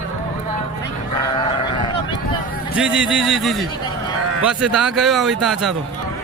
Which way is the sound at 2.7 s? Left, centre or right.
Centre.